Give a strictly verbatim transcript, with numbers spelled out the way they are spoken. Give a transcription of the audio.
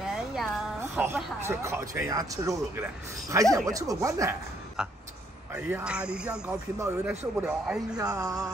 羊，好不好？是烤全羊，吃肉肉给的，还嫌我吃不惯呢。啊！哎呀，你这样搞频道有点受不了。哎呀。